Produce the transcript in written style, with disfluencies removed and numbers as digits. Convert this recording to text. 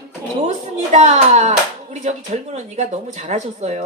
좋습니다. 우리 저기 젊은 언니가 너무 잘하셨어요.